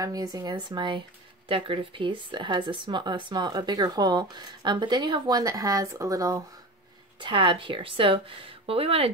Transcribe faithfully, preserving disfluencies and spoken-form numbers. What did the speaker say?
I'm using as my decorative piece that has a small, a small, a bigger hole, um, but then you have one that has a little tab here. So what we want to